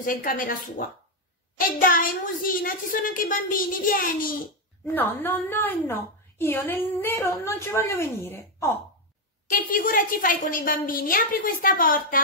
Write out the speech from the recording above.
In camera sua. E dai, Musina, ci sono anche i bambini, vieni. No, no, no e no. Io nel nero non ci voglio venire. Oh. Che figura ci fai con i bambini? Apri questa porta.